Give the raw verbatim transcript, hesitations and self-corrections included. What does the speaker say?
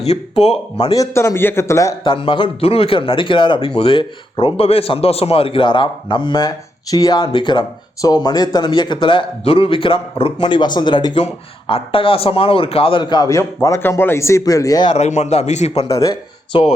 இப்போ மணிரத்னம் இயக்கத்தில் தன் மகன் துருவ் விக்ரம் நடிக்கிறார் அப்படிங்கும்போது ரொம்பவே சந்தோஷமாக இருக்கிறாராம் நம்ம சியான் விக்ரம். ஸோ மணிரத்னம் இயக்கத்தில் துருவ் விக்ரம், ருக்மணி வசந்த் நடிக்கும் அட்டகாசமான ஒரு காதல் காவியம். வழக்கம் போல் இசை புயல் ஏஆர் ரஹ்மான் தான் மியூசிக் பண்ணுறாரு. ஸோ.